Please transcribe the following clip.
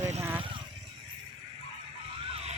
นะคะ